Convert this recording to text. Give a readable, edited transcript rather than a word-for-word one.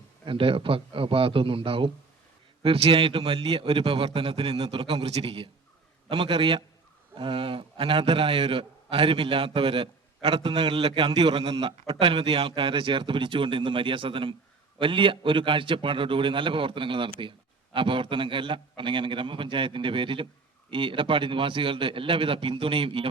എന്റെ ഭാഗത്തു നിന്നുണ്ടാവും. തീർച്ചയായിട്ടും വലിയ ഒരു പ്രവർത്തനത്തിന് ഇന്ന് തുടക്കം കുറിച്ചിരിക്കുക. നമുക്കറിയാം, അനാഥരായവർ, ആരുമില്ലാത്തവര്, കടത്തുന്നകളിലൊക്കെ അന്തി ഉറങ്ങുന്ന ഒട്ടനവധി ആൾക്കാരെ ചേർത്ത് പിടിച്ചുകൊണ്ട് ഇന്ന് മരിയ സദനം വലിയ ഒരു കാഴ്ചപ്പാടോടുകൂടി നല്ല പ്രവർത്തനങ്ങൾ നടത്തുകയാണ്. ആ പ്രവർത്തനങ്ങളെല്ലാം ഭരണങ്ങാനം ഗ്രാമപഞ്ചായത്തിന്റെ പേരിലും ഈ ഇടപ്പാടി നിവാസികളുടെ എല്ലാവിധ പിന്തുണയും ഈ